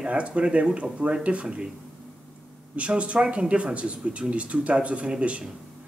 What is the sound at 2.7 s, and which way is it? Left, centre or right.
Speech, right.